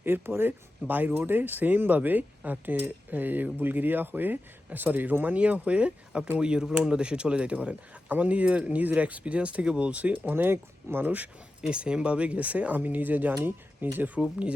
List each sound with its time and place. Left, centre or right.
0.0 s speech: right
6.4 s speech: centre
10.2 s speech: right
11.7 s speech: centre; by 14.1 s right
14.2 s speech: right